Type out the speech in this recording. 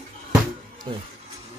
นี่